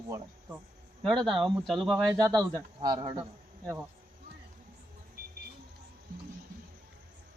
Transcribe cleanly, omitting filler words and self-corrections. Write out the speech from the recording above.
પડે. તો હેડો તાણ, હવે હું ચલુભા પાસે જાતા હું તાણ. હાર હડો. એ હો.